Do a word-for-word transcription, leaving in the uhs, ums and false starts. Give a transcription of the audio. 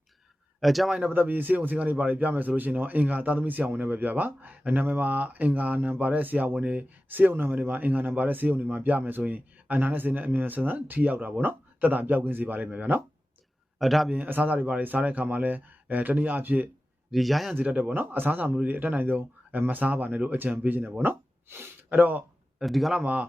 အဲကျန်းမာရေးနဲ့ပတ်သက်ပြီးဆေးရုံဆေးခန်းတွေပါတယ်ပြမယ်ဆိုလို့ရှိရင်တော့အင်္ဂါသားသမီးဆရာဝန်နဲ့ပဲပြပါ။နာမည်မှာအင်္ဂါနံပါတဲ့ဆရာဝန်တွေဆေးရုံနာမည်တွေမှာအင်္ဂါနံပါတဲ့ဆေးရုံတွေမှာပြမယ်ဆိုရင်အနာနဲ့စင်နဲ့အမြန်ဆန်ဆန်ထိရောက်တာပေါ့နော်။တက်တာပျောက်ကင်းစေပါလိမ့်မယ်ဗျာနော်။အဲဒါပြင်အစားအစာတွေပါတယ်စားတဲ့အခါမှာလည်းအဲတနည်းအားဖြင့်ဒီရရန်စီတတ်တယ်ပေါ့နော်။အစားအစာမျိုးတွေအတက်နိုင်ဆုံးမစားပါနဲ့လို့အကြံပေးခြင်းတယ်ပေါ့နော်။အဲ့တော့ဒီကလာမှာ